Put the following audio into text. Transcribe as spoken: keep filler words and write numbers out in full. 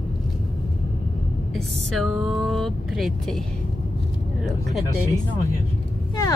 It's so pretty. Look at this. Casino here. Yeah.